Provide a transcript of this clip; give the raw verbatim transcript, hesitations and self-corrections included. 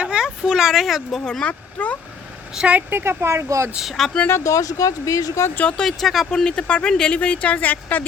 হ্যাঁ, ফুল আড়াই হাত বহর, মাত্র ষাট টাকা পার গজ। আপনারা দশ গজ, বিশ গজ যত ইচ্ছা কাপড় নিতে পারবেন। ডেলিভারি চার্জ একটা।